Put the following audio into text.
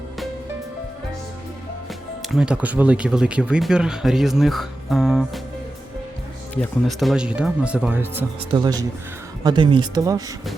Ну і також великий-великий вибір різних, як вони, стелажі, да, називаються? Стелажі. А де мій стелаж?